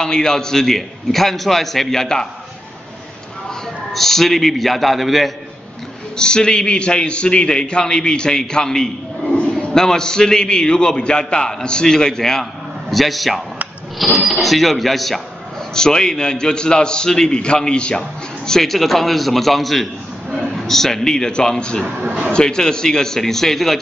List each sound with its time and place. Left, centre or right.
0.0 s a man's voice: centre
3.9 s a man's voice: centre
6.1 s a man's voice: centre
18.5 s a man's voice: centre